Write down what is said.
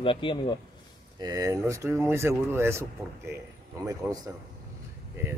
De aquí, amigo. No estoy muy seguro de eso porque no me consta.